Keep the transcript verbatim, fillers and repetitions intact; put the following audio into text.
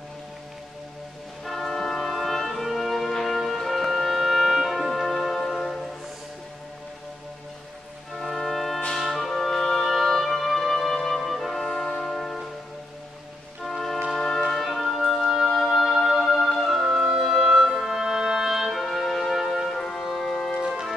(no speech)